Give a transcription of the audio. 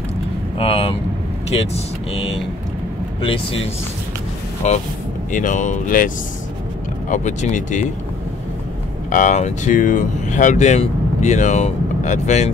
Kids in places of less opportunity, to help them advance.